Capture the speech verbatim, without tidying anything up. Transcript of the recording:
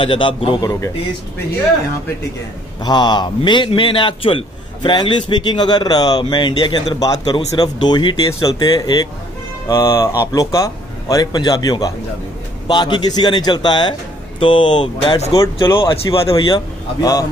ज़्यादा आप ग्रो करोगे। टेस्ट पे ही यहाँ पे टिके हैं। हाँ, main main actual frankly speaking अगर uh, मैं इंडिया के अंदर बात करूँ, सिर्फ दो ही टेस्ट चलते हैं, एक uh, आप लोग का और एक पंजाबियों का, पंजाबी, बाकी किसी का नहीं चलता है। तो that's good, चलो अच्छी बात है भैया। अभी।